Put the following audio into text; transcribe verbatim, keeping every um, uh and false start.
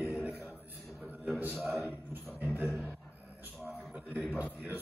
Le caratteristiche poi degli avversari giustamente eh, sono anche quelle di ripartire.